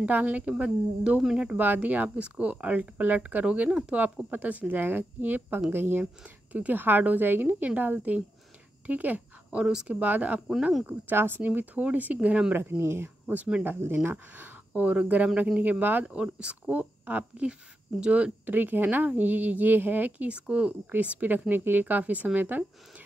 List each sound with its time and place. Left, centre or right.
0.0 s speech: right
1.6 s a woman's voice: right
8.8 s a sound: right
9.6 s speech: centre
9.9 s a woman's voice: right
12.5 s a woman's voice: right
13.3 s speech: right
13.7 s a woman's voice: right
16.2 s speech: centre
16.6 s speech: right
18.4 s a woman's voice: right